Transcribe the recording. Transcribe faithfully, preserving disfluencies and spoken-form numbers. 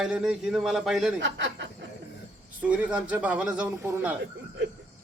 पाहिलं नाही, हिनं मला पाहिलं नाही. सोयरीक आमच्या भावानं जाऊन करून आला.